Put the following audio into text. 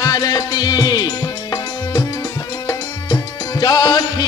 आरती। चौथी।